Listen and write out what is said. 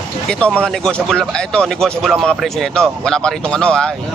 Ito mga negotiable, ito negotiable ang mga presyo nito. Wala pa rito ano ha.